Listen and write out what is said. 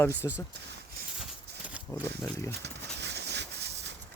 Abi istersen. Oradan belli gel.